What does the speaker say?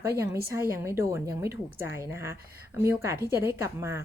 ก็ยังไม่ใช่ยังไม่โดนยังไม่ถูกใจนะคะ มีโอกาสที่จะได้กลับมา